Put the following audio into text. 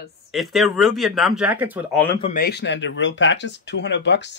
If they're real Vietnam jackets with all information and the real patches, 200 bucks.